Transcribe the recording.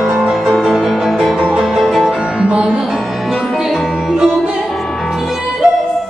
Mala porque no me quieres.